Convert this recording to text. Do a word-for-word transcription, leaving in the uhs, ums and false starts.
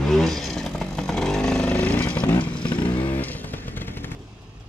(no speech)